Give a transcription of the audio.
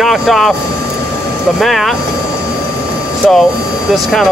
Knocked off the mat, so this kind of